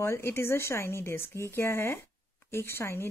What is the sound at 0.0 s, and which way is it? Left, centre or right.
Speech, left.